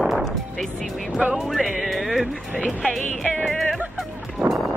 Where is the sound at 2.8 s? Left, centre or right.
Centre.